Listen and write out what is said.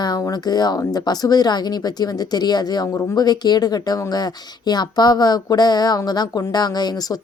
உனக்கு அந்த பசுபதி ராகினி பற்றி வந்து தெரியாது, அவங்க ரொம்பவே கேடு கெட்டவங்க, என் அப்பாவை கூட அவங்க தான் கொண்டாங்க, எங்கள் சொத்தை.